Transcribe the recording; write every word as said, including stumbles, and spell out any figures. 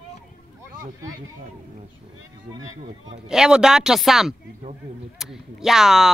Za tuđe pare, znaš, za njihove pare. Evo Dača sam. I dobijemo tri hiljade. Ja.